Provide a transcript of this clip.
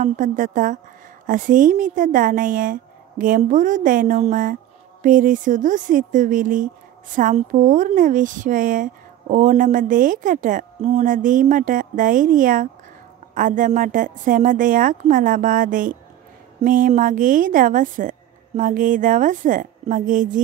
සම්පන්නතා, අසීමිත ධනය, ගැඹුරු දැනුම, පිරිසුදු සිතුවිලි, සම්පූර්ණ විශ්වය ඕනම දෙයකට මුහුණ දීමට ධෛර්යයක් අද මට සෑම දෙයක්ම ලබා දෙයි. මේ මගේ දවස, මගේ දවස, මගේ.